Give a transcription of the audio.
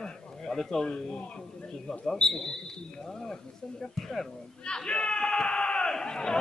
Ale co, przez nokaut? Tak, sędzia przerwał.